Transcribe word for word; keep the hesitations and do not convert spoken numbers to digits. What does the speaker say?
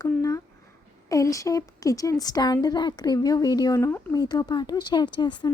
L shape kitchen stand rack review వీడియోను మీతో పాటు షేర్ చేస్తున్నాను.